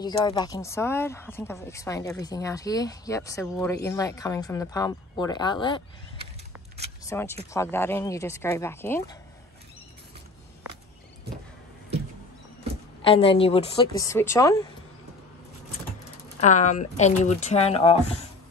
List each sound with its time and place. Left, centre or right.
0.0 s speech: centre
7.1 s speech: centre
13.0 s speech: centre
16.3 s speech: centre